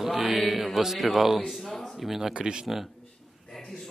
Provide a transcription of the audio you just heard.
и воспевал имена Кришны.